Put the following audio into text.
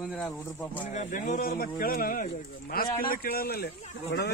ಬೆಂಗಳೂರು ಮತ್ತೆ ಕೇಳಲ್ಲ, ಮಾಸ್ಕ್ ಇಲ್ಲ ಕೇಳಲ್ಲ ಅಲ್ಲಿ.